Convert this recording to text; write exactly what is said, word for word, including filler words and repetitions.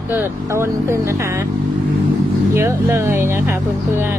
เกิดต้นขึ้นนะคะ เยอะเลยนะคะเพื่อนๆ